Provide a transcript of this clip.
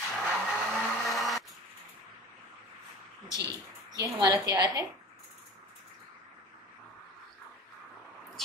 जी, ये हमारा तैयार है।